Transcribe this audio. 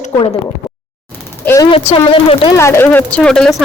করে দেবো। এই হচ্ছে আমাদের হোটেল, আর এই হচ্ছে হোটেলের।